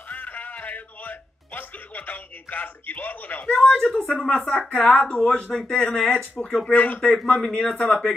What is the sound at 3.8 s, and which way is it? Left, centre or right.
Speech, centre.